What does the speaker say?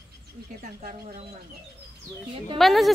¿Y qué tan caro fueron, mano? Bueno, eso.